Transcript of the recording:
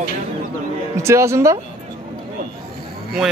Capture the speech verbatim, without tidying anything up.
Necha yoshida?